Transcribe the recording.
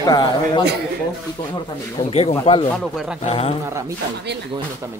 ¿Con qué? ¿Con palo? Palo fue arrancar una ramita y con eso lo está.